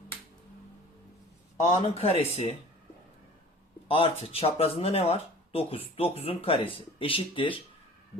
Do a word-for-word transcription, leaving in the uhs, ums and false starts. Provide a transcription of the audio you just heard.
A'nın karesi artı çaprazında ne var? dokuz. dokuzun karesi eşittir.